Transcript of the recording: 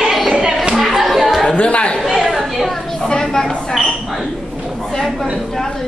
Đến việc này. Xe bằng 6. Xe bằng trả lời.